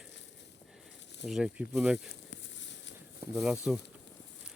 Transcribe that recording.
Że ekwipunek do lasu.